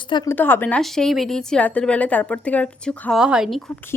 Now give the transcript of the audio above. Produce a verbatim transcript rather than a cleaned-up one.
থাকলে তো হবে না, সেই বেরিয়েছি রাতের বেলায়, তারপর থেকে আর কিছু খাওয়া হয়নি, খুব।